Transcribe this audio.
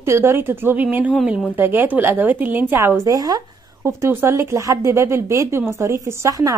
تقدري تطلبي منهم المنتجات والأدوات اللي انت عاوزاها، وبتوصلك لحد باب البيت بمصاريف الشحن.